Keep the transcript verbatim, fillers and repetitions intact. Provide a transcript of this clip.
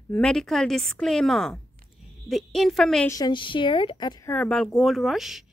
Medical disclaimer. The information shared at Herbal Gold Rush.